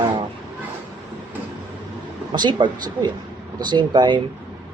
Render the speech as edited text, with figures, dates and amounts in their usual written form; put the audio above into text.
Masipag si Kuya. At the same time,